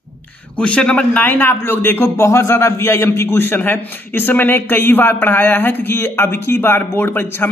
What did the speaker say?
Question number 9 आप लोग देखो, बहुत ज्यादा VIMP question है। इसे मैंने कई बार पढ़ाया है क्योंकि ये अब की बार बोर्ड परीक्षा।